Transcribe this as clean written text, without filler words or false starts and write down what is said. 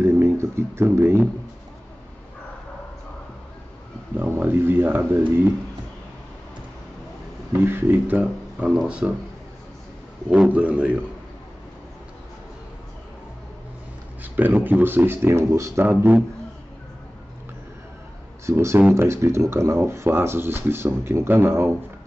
Elemento aqui também. Dá uma aliviada ali. E feita a nossa roldana aí, ó. Espero que vocês tenham gostado. Se você não está inscrito no canal, faça sua inscrição aqui no canal.